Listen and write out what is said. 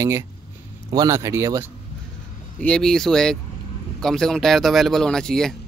वरना खड़ी है बस। ये भी इशू है, कम से कम टायर तो अवेलेबल होना चाहिए।